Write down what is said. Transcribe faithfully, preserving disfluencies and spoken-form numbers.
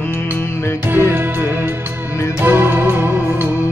तुमने कितनी दूर।